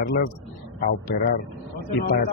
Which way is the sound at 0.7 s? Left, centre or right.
Left.